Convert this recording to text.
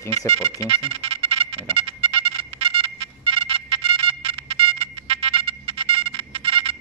15 por 15. Mira.